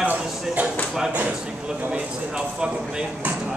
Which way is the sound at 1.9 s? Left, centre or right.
Centre.